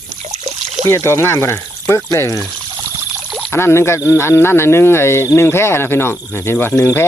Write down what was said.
มีแต่ตัวงามพุ่นน่ะ ปึ๊กเลย อันนั้นหนึ่งก็ อันนั้นน่ะหนึ่ง ไอ้หนึ่งแพนะพี่น้อง เห็นบ่ หนึ่งแพ